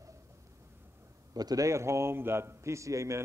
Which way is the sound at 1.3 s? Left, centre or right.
Right.